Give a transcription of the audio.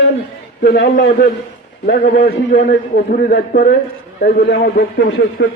যেন আল্লাহ ওদের লেখাপড়া শিখে অনেক উপরে যাইতে পারে, এই বলে আমার বক্তব্য শেষ করছি।